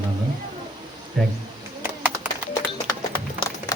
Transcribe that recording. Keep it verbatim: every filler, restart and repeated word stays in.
Thanks.